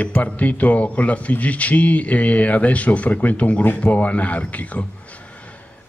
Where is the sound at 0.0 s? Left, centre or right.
Left.